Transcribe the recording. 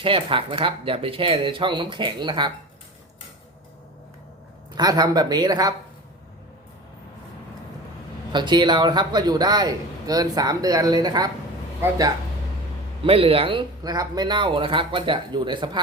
แช่ผักนะครับ อย่าไปแช่ในช่องน้ำแข็งนะครับ ถ้าทำแบบนี้นะครับ ผักชีเรานะครับก็อยู่ได้เกิน 3 เดือนเลยนะครับ ก็จะ ไม่เหลืองนะครับ ไม่เน่านะครับ ก็จะอยู่ในสภาพ